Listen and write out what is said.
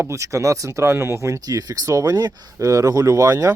Яблучка на центральному гвинті фіксовані, регулювання.